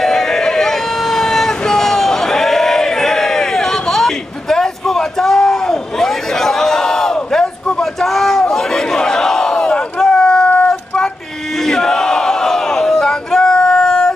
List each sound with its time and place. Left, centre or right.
0.0 s vehicle: centre
9.9 s a sound: centre
11.6 s battle cry: centre